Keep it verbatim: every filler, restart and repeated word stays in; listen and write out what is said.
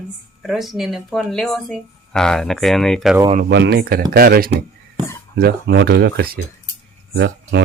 રોશનીને phone લેવો છે. હા, નકર એને એ રોવાનું બંધ નહીં કરે. કા રોશની? જો મોઢું જો કરશે, જો.